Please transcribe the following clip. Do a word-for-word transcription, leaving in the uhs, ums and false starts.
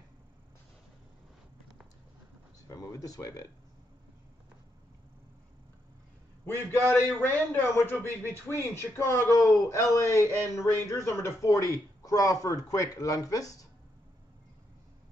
See if I move it this way a bit. We've got a random, which will be between Chicago, L A, and Rangers, number to forty, Crawford, Quick, Lundqvist.